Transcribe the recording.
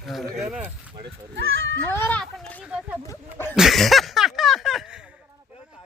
मर आता मी बसा.